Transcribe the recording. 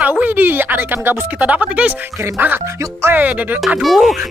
Widih, ada ikan gabus kita dapat nih guys. Keren banget. Yuk, aduh.